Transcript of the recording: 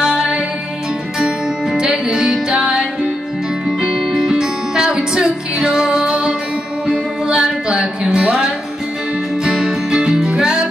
The day that he died, how he took it all out of black and white. Grabbed